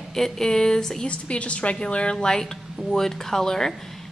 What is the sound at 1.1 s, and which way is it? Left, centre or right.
A woman's voice, left.